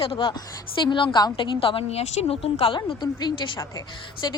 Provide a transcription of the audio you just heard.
অথবা সেমিলং গাউনটা কিন্তু আবার নিয়ে আসছি নতুন কালার, নতুন প্রিন্টের সাথে। সেটা।